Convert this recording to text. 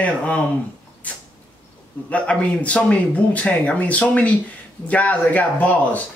I mean, so many Wu-Tang. I mean, so many guys that got bars.